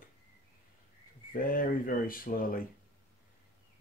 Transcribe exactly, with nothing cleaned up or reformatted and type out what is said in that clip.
So very, very slowly.